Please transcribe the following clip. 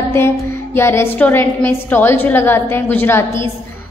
हैं या रेस्टोरेंट में स्टॉल जो लगाते हैं गुजरातीज।